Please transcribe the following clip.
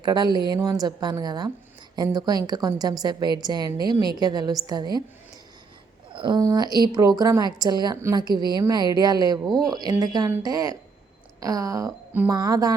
ఎక్కడ లేను అని చెప్పాను కదా, ఎందుకో ఇంకా కొంచెం సేపు వెయిట్ చేయండి, మీకే తెలుస్తుంది. ఈ ప్రోగ్రామ్ యాక్చువల్గా నాకు ఇవేమీ ఐడియా లేవు, ఎందుకంటే మా.